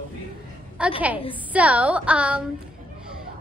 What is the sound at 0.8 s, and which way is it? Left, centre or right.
A woman's voice, centre.